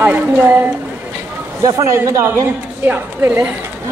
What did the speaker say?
Nei, det Du er fornøyd med dagen? Ja, veldig.